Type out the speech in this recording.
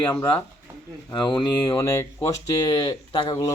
আমরা উনি অনেক কষ্টে টাকাগুলো।